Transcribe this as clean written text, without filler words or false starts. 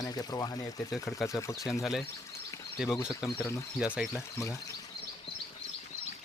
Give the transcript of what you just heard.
पाण्याच्या प्रवाहाने त्याच्या खडकाचं अपक्षयन झालं आहे, ते बघू शकता मित्रांनो. या साईडला बघा.